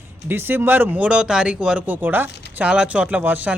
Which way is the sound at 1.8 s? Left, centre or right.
Right.